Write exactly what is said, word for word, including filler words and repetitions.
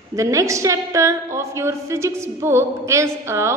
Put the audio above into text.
The next chapter of your physics book is a